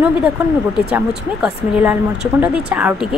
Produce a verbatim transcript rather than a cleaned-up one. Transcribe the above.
ବି ଦେଖୁନ୍, ମୁଇଁ ଗୋଟେ ଚାମଚ ମୁଇଁ କଶ୍ମୀରୀ ଲାଲ ମରିଚ ଗୁଣ୍ଡ ଦେଇଛେ, ଆଉ ଟିକେ।